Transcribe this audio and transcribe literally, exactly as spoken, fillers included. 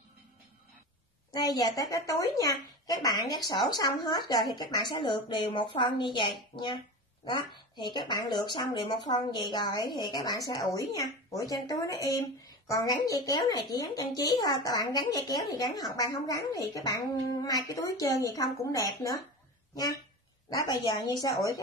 Đây giờ tới cái túi nha. Các bạn dắt sổ xong hết rồi thì các bạn sẽ lược đều một phần như vậy nha. Đó, thì các bạn lược xong đều một phần vậy rồi thì các bạn sẽ ủi nha, ủi trên túi nó im. Còn gắn dây kéo này chỉ gắn trang trí thôi, các bạn gắn dây kéo thì gắn, hoặc bạn không gắn thì các bạn may cái túi trơn gì không cũng đẹp nữa nha. Đó, bây giờ Như sẽ ủi.